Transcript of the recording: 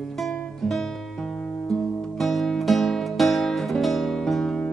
(no speech)